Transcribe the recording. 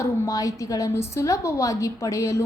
ಮಾಹಿತಿಗಳನ್ನು ಸುಲಭವಾಗಿ ಪಡೆಯಲು.